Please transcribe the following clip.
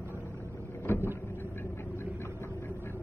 (no speech)